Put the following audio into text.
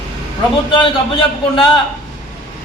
ప్రభుత్వానికి అప్పచెప్పకుండా.